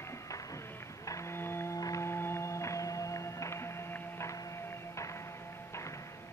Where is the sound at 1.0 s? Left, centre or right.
Left.